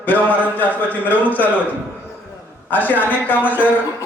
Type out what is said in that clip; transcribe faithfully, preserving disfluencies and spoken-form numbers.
बिराव महाराजांच्या आश्वाची मिरवणूक चालू होती. अशी अनेक कामं सर.